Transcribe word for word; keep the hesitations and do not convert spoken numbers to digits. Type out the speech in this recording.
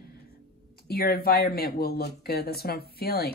Your environment will look good. That's what I'm feeling.